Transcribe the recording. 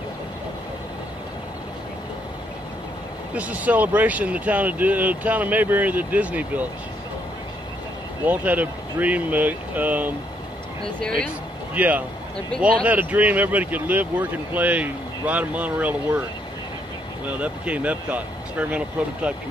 This is Celebration, the town of Mayberry that Disney built. Walt had a dream. This area? Yeah. Walt had a dream everybody could live, work, and play, ride a monorail to work. Well, that became Epcot, experimental prototype.